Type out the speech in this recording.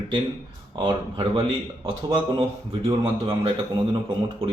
Written or verbally অথবা কোনো ভিডিওর মাধ্যমে আমরা এটা কোনোদিনও প্রমোট করি।